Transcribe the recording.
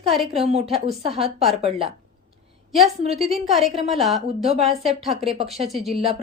कार्यक्रम मोठ्या उत्साहात पार पडला. या स्मृतिदिन कार्यक्रमाला उद्धव बाळासाहेब ठाकरे पक्षाचे जिल्हा.